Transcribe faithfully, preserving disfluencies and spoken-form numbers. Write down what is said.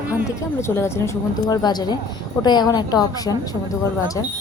ওখান থেকে আমরা চলে গেছিলাম সমুদ্রগড় বাজারে। ওটাই এখন একটা অপশান, সমুদ্রগড় বাজার।